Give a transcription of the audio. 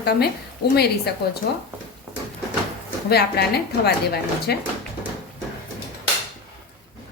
તમે ઉમેરી શકો છો. હવે આપણે આને થવા દેવાનું છે.